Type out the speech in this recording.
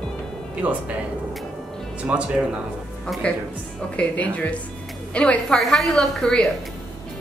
It was bad. It's much better now. Okay. Dangerous. Okay, dangerous. Anyways, Park, how do you love Korea?